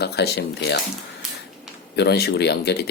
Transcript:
생각하시면 돼요. 이런 식으로 연결이.